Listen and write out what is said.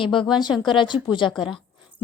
भगवान शंकराची पूजा करा.